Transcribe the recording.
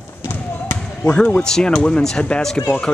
We're here with Siena women's head basketball coach.